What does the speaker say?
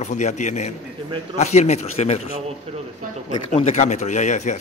Profundidad tiene? 100 metros. A 100 metros, 100 metros. Un agujero de 140. Un decámetro, ya decía.